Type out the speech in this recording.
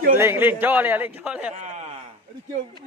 เล่งเล่งจ้อเลย เล่งจ้อเลย